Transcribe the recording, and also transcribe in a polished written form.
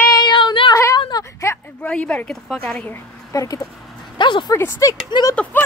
Hell no, hell no. Hell, bro, you better get the fuck out of here. Better get the... That was a freaking stick, nigga, what the fuck?